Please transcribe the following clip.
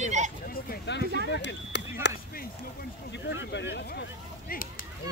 Keep working. Keep working, buddy. Let's go.